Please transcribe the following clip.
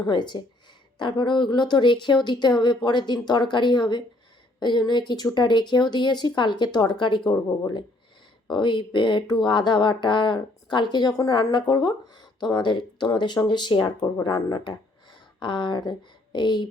হয়েছে। তারপরে ওইগুলো তো রেখেও দিতে হবে, পরের দিন তরকারি হবে, ওই জন্য কিছুটা রেখেও দিয়েছি, কালকে তরকারি করব বলে। ওই একটু আদা বাটা কালকে যখন রান্না করব তোমাদের সঙ্গে শেয়ার করব রান্নাটা। আর এই।